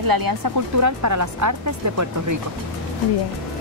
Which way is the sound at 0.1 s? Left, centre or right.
Right.